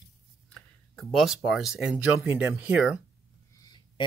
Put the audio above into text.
Bus bars and jumping them here.